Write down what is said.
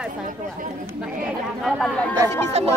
Masih bisa.